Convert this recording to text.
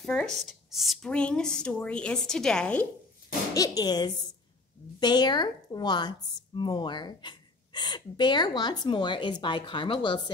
First spring story is today. It is Bear Wants More. Bear Wants More is by Karma Wilson.